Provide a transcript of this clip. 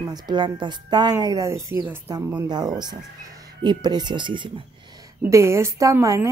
Plantas tan agradecidas, tan bondadosas y preciosísimas. De esta manera.